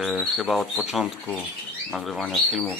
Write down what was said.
Chyba od początku nagrywania filmów.